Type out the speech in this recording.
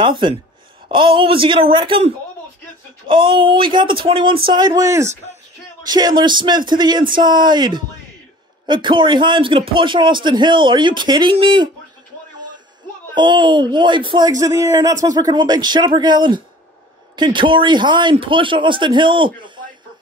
Nothing. Oh, was he going to wreck him? Oh, we got the 21 sideways. Chandler Smith to the inside. Corey Heim's going to push Austin Hill. Are you kidding me? Oh, white flags in the air. Not sponsored one bank. Shut up, per gallon. Can Corey Heim push Austin Hill?